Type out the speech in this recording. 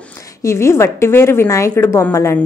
ఇవి వట్టివేరు వినాయకుడి బొమ్మలండి.